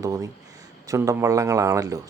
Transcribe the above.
തോന്നി. ചുണ്ടൻ വള്ളങ്ങളാണല്ലോ.